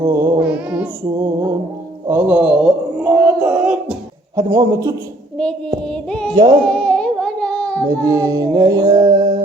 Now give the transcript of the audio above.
Kokusun alamadım. Hadi Muhammed tut. Medine'ye Ya. varamadım. Medine'ye.